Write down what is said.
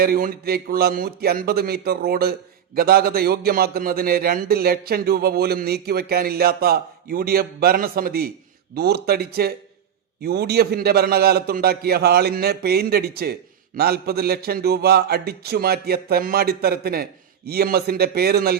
യൂണിറ്റിലേക്കുള്ള 150 metre road ഗതാഗത യോഗ്യമാക്കുന്നതിന് 2 ലക്ഷം രൂപ പോലും നീക്കിവെക്കാനില്ലാത്ത UDF ഭരണസമിതി ധൂർത്തടിച്ച് UDFന്റെ ഭരണകാലത്തുണ്ടാക്കിയ ഹാളിന് പെയിന്റ് അടിച്ച് 40 ലക്ഷം രൂപ അടിച്ചുമാറ്റിയ തെമ്മാടിത്തരത്തിന് EMSന്റെ പേര് നൽകി.